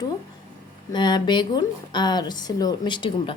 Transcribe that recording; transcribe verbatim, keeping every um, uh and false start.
বেগুন আর ছিল মিষ্টি কুমড়া।